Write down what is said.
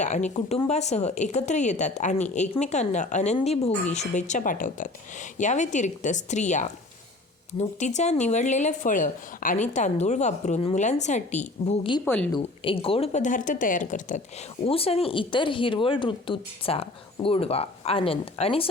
आणि कुटुंबासह एकत्र येतात आणि एकमेकांना आनंदी भोगी शुभेच्छा पाठवतात. या व्यतिरिक्त स्त्रिया नुकतीचा निवडलेले फळं आणि तांदूळ वापरून मुलांसाठी भोगी पल्लू, एक गोड पदार्थ तयार करतात. ऊस आणि इतर हिरवळ ऋतूचा गोडवा, आनंद आणि.